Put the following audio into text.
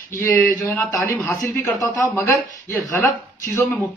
ये जो है ना तालीम हासिल भी करता था, मगर ये गलत चीजों में।